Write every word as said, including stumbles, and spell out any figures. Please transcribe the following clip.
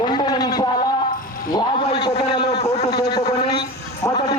రెండు నిమిషాల యాభై సెకండ్లలో పూర్తి చేసుకుని మొదటి.